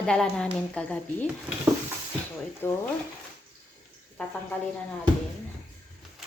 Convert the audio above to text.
Dala namin kagabi. So, ito, tatanggalin na natin.